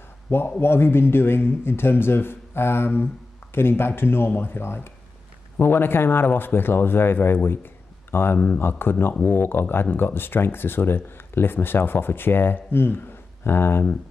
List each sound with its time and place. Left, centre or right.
0.3 s speech: left